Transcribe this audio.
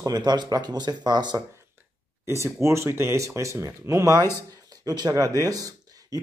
Comentários para que você faça esse curso e tenha esse conhecimento. No mais, eu te agradeço.